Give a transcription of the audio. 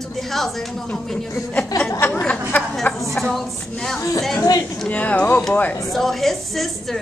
To the house. I don't know how many of you have had durian. It has a strong smell, scent. Yeah, oh boy. So his sister.